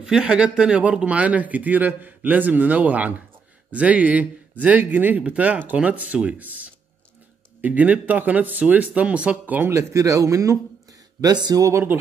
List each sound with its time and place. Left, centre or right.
0.0 s speech: centre
9.7 s speech: right